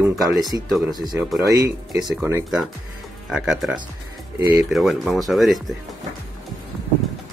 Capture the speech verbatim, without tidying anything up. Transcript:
Un cablecito que no sé si se ve por ahí, que se conecta acá atrás. Eh, pero bueno, vamos a ver este.